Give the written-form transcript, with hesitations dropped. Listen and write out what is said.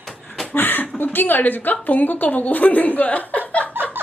웃긴 거 알려줄까? 봉구 거 보고 우는 거야.